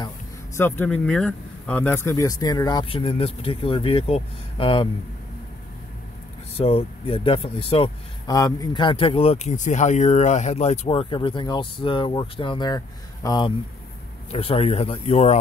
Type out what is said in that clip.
Self-dimming mirror. That's going to be a standard option in this particular vehicle. So yeah, definitely. So you can kind of take a look. You can see how your headlights work. Everything else works down there. Or sorry, your headlight, your